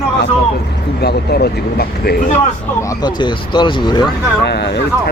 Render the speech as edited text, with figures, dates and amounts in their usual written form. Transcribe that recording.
아파트 가끔 가고 떨어지고 막 그래요. 아파트에서 떨어지고 그래요? 네, 여기.